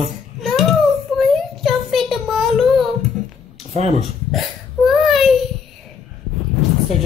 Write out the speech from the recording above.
No, please chopping them all up. Farmers. Why? It's their